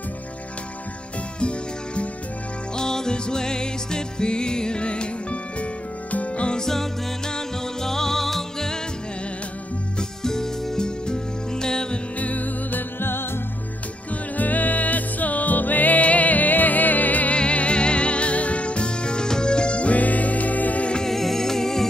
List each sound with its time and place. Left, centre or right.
1.4 s music: left
6.6 s music: centre
9.9 s music: centre
12.2 s music: left
13.0 s music: left
14.3 s music: left
17.4 s music: left
20.9 s music: centre